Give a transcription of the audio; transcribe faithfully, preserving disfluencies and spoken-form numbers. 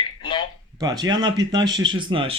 No. Patrz, ja na piętnaście szesnaście.